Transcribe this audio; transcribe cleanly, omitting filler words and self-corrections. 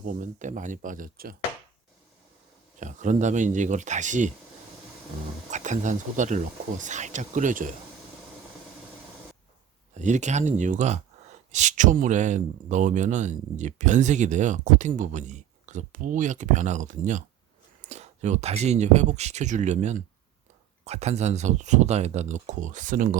보면 때 많이 빠졌죠. 자, 그런 다음에 이제 이걸 다시 과탄산 소다를 넣고 살짝 끓여줘요. 이렇게 하는 이유가 식초물에 넣으면은 이제 변색이 돼요. 코팅 부분이. 그래서 뿌옇게 변하거든요. 그리고 다시 이제 회복시켜 주려면 과탄산 소다에다 넣고 쓰는 거.